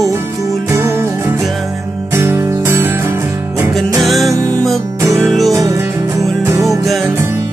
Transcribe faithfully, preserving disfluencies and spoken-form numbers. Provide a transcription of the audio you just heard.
Huwag ka nang magtulog-tulugan.